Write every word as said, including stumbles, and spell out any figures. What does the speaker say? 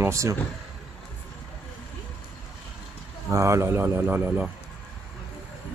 L'ancien. Ah là là là là là là.